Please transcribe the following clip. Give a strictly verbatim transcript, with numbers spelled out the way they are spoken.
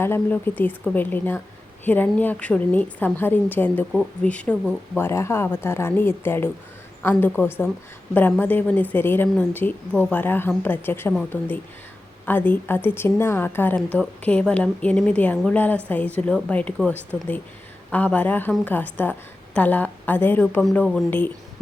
పాతాళంలోకి తీసుకువెళ్ళిన హిరణ్యాక్షుడిని సంహరించేందుకు విష్ణువు వరాహ అవతారాన్ని ఎత్తాడు. అందుకోసం బ్రహ్మదేవుని శరీరం నుంచి ఓ వరాహం ప్రత్యక్షమవుతుంది. అది అతి చిన్న ఆకారంతో కేవలం ఎనిమిది అంగుళాల సైజులో బయటకు వస్తుంది. ఆ వరాహం కాస్త తల అదే రూపంలో ఉండి.